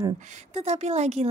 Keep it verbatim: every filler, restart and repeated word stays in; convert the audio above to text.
Tetapi lagi.